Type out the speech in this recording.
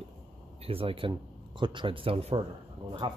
is I can cut threads down further. I'm going to have